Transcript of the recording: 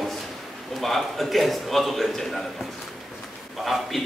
西，我把它 against，我要做个很简单的东西，把它并。